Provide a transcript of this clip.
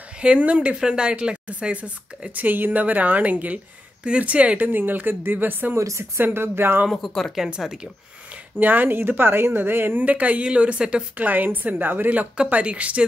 എന്നും ഡിഫറെന്റ് ആയിട്ടുള്ള എക്സസൈസസ് ചെയ്യുന്നവരാണെങ്കിൽ തീർച്ചയായിട്ടും നിങ്ങൾക്ക് ദിവസം ഒരു 600 ഗ്രാമൊക്കെ കുറയ്ക്കാൻ സാധിക്കും. ഞാൻ ഇത് പറയുന്നത് എന്റെ കയ്യിൽ ഒരു set of clients ഉണ്ട്, അവരിലൊക്കെ പരീക്ഷിച്ച്.